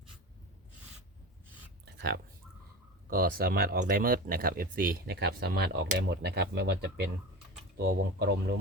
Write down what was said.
นะครับ ก็สามารถออกได้หมดนะครับ FC นะครับสามารถออกได้หมดนะครับ ไม่ว่าจะเป็น ตัววงกลมหรือ